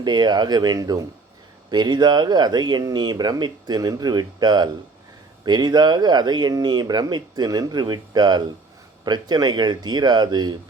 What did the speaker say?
ஆக வேண்டும். பெரிதாக அதை எண்ணி பிரமித்து நின்றுவிட்டால், பெரிதாக அதை எண்ணி பிரமித்து நின்றுவிட்டால் பிரச்சனைகள் தீராது.